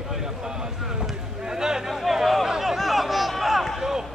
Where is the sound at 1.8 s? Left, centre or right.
Centre.